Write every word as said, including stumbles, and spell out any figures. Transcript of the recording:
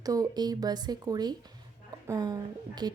তো এই বাসে করেই গেট।